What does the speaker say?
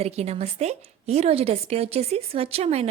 అందరికీ నమస్తే. ఈరోజు రెసిపీ వచ్చేసి స్వచ్ఛమైన